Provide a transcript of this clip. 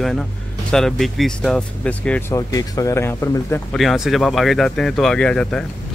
जो है ना सारा bakery stuff, biscuits और केक्स वगैरह यहाँ पर मिलते हैं। और यहाँ से जब आप आगे जाते हैं तो आगे आ जाता है।